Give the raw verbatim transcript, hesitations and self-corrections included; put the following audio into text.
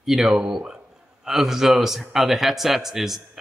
you know, of those other headsets is